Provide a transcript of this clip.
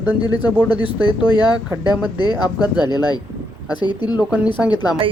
पतंजलीचा board दिसतोय तो या खड्ड्यामध्ये अपघात झालेला आहे असे येथील लोकांनी सांगितलं.